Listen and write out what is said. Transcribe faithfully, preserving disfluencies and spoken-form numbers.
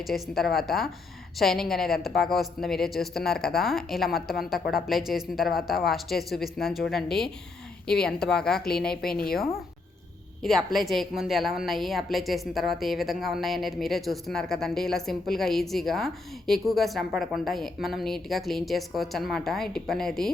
చేసిన తర్వాత షైనింగ్ అనేది ఎంత బాగా వస్తుందో మీరే చూస్తున్నారు కదా. ఇలా మొత్తం అంతా కూడా అప్లై చేసిన తర్వాత వాష్ చేసి చూపిస్తున్నాను చూడండి, ఇవి ఎంత బాగా క్లీన్ అయిపోయినాయో. ఇది అప్లై చేయకముందు ఎలా ఉన్నాయి, అప్లై చేసిన తర్వాత ఏ విధంగా ఉన్నాయి అనేది మీరే చూస్తున్నారు కదండి. ఇలా సింపుల్గా ఈజీగా ఎక్కువగా శ్రమ పడకుండా మనం నీట్గా క్లీన్ చేసుకోవచ్చు అనమాట ఈ టిప్ అనేది.